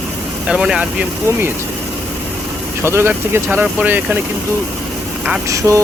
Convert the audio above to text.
তার মানে আরপিএম কমিয়েছে। সদরঘাট থেকে ছাড়ার পরে এখানে কিন্তু 800।